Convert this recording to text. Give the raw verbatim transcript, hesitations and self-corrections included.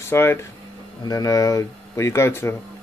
Side, and then uh, where you go to.